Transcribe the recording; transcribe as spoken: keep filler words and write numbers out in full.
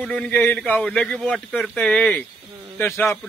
बोलून घेईल का हो? लगे बोट करतय तसं आपलं.